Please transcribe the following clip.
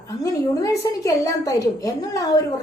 അങ്ങനെ യൂണിവേഴ്സ് എനിക്കെല്ലാം തരും എന്നുള്ള ആ ഒരു